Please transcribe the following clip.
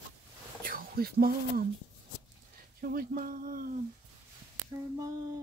You're with Mom. You're with Mom. You're with Mom.